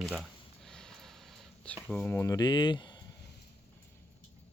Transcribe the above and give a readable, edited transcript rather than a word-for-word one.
지금 오늘이